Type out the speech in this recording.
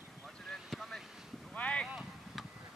Watch it in, it's coming. Away.